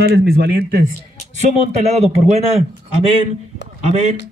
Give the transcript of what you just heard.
Mis valientes. Su monte le ha dado por buena. Amén. Amén.